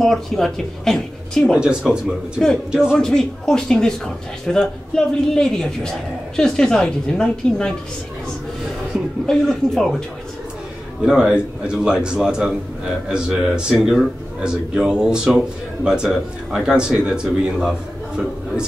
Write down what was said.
Timur, Timur. Anyway, Timur. I just call Timur. Timur. You're going to be hosting this contest with a lovely lady of your side, just as I did in 1996. Are you looking forward to it? You know, I do like Zlata as a singer, as a girl also, but I can't say that we in love. It's